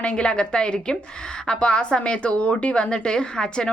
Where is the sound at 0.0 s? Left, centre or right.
Left.